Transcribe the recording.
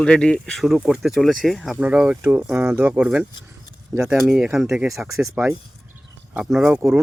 Already শুরু করতে চলেছি, আপনারাও একটু দোয়া করবেন যাতে আমি এখান থেকে সাকসেস পাই। আপনারাও করুন।